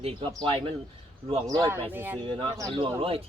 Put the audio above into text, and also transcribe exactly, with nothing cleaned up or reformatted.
ดีก็ปล่อยมันล่วงโรยไปซื่อๆเนาะมันล่วงโรย